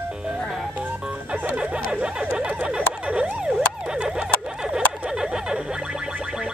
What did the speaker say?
Craft. This is